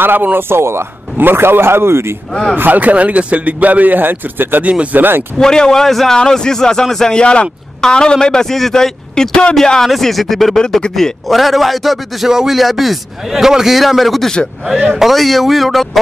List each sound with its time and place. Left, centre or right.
0.0 s speech: right
0.5 s speech: right
2.5 s speech: right
5.4 s speech: centre
7.2 s speech: left
9.8 s a man's voice: centre
12.3 s speech: centre
12.5 s a man's voice: centre